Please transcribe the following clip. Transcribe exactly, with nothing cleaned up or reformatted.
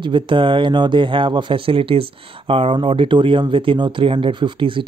With uh, you know they have a facilities around auditorium with you know three hundred fifty.